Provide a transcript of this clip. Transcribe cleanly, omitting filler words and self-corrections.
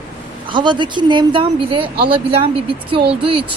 Havadaki nemden bile alabilen bir bitki olduğu için.